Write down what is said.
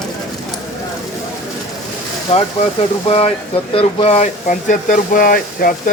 60, 65 रुपये, 70 रुपये, 75 रुपये, 76.